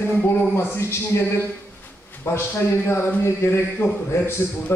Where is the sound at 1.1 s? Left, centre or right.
Left.